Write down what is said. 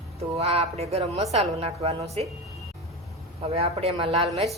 તો આ આપણે ગરમ મસાલો નાખવાનો છે. હવે આપણે એમાં લાલ મરચું.